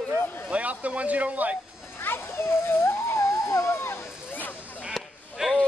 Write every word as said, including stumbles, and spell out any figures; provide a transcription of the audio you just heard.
Lay off the ones you don't like.